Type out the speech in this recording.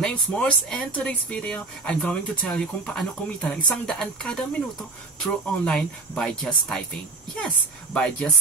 Name's Morse, and today's video, I'm going to tell you kung paano kumita ng 100 kada minuto through online by just typing. Yes, by just